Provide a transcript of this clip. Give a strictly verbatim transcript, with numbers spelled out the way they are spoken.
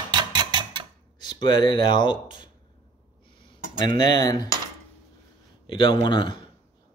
Spread it out. And then you're gonna wanna